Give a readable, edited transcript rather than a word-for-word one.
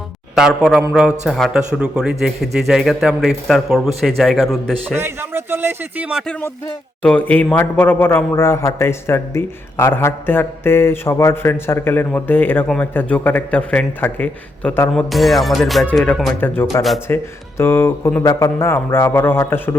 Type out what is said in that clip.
তারপর আমরা হচ্ছে হাঁটা শুরু করি যে যে জায়গাতে আমরা ইফতার করব সেই জায়গার উদ্দেশ্যে। আমরা চলে এসেছি মাঠের মধ্যে। তো এই মাঠ বরাবর আমরা হাঁটা স্টার্ট দিই। আর হাঁটতে হাঁটতে সবার ফ্রেন্ড সার্কেলের মধ্যে এরকম একটা জোকার একটা ফ্রেন্ড থাকে, তো তার মধ্যে আমাদের ব্যাচেও এরকম একটা জোকার আছে। তো কোনো ব্যাপার না, আমরা আবারও হাঁটা শুরু।